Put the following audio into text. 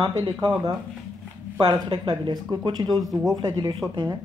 यहाँ पे लिखा होगा पैरासिटिक फ्लैजिलेट्स, कुछ जो जूओ फ्लैजिलेट्स होते हैं।